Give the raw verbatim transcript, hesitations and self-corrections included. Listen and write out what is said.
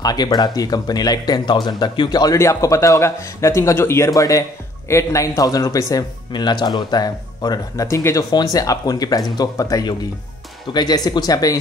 आगे बढ़ाती है company, like ten thousand तक, क्योंकि ऑलरेडी आपको पता होगा नथिंग का जो ईयरबड है eight nine thousand रुपये से मिलना चालू होता है और नथिंग के जो फ़ोन है आपको उनकी प्राइसिंग तो पता ही होगी। तो गाइस जैसे कुछ यहाँ पे।